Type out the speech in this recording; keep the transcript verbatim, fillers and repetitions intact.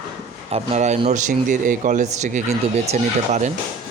আপনারা এই নরসিংদীর এই কলেজটিকে কিন্তু বেছে নিতে পারেন।